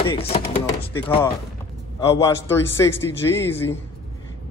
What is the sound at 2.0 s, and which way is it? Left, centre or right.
A man's voice, centre.